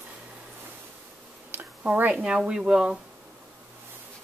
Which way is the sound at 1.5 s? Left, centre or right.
Right.